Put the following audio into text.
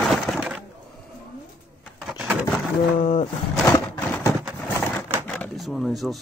Check that. This one is also.